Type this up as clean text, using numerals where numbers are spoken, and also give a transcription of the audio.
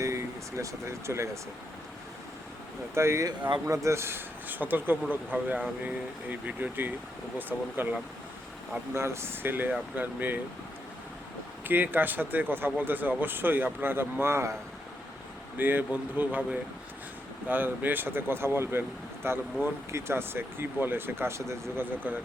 এই ছেলের সাথে চলে গেছে। তাই আপনাদের সতর্কমূলকভাবে আমি এই ভিডিওটি উপস্থাপন করলাম। আপনার ছেলে, আপনার মেয়ে কে কার সাথে কথা বলতেছে, অবশ্যই আপনার মা মেয়ে বন্ধুভাবে তার মেয়ের সাথে কথা বলবেন, তার মন কি চাচ্ছে, কি বলে, সে কার সাথে যোগাযোগ করে।